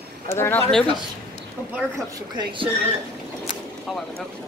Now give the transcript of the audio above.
Are there enough newbies? Oh, buttercups, okay, so little. Oh, I would hope so.